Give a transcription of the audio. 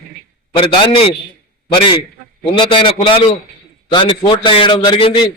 మరి దాన్ని మరి ఉన్నతమైన కులాలు దాన్ని కోర్టులో వేయడం జరిగింది.